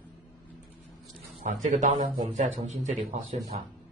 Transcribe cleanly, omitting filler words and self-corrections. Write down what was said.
好，这个刀呢，我们再重新这里画顺它。